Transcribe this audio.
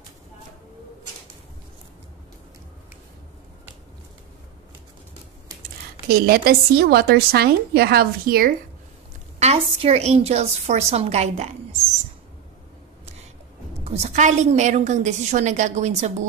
Okay, let us see water sign you have here. Ask your angels for some guidance. Kung sakaling meron kang desisyon na gagawin sa buhay,